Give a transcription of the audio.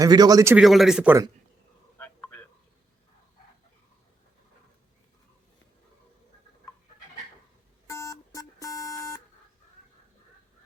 আমি video call দিচ্ছি, video কলটা রিসিভ করেন।